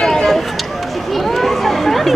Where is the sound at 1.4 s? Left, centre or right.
Centre.